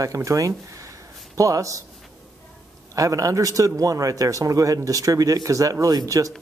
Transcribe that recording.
Back in between. Plus, I have an understood 1 right there, so I'm going to go ahead and distribute it because that really just